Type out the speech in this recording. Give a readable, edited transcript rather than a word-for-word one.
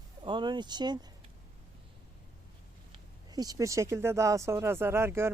Onun için hiçbir şekilde daha sonra zarar görmez.